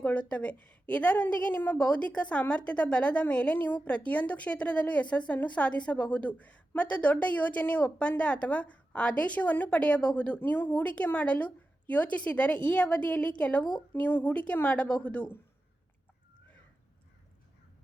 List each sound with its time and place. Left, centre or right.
0.0 s a woman's voice: centre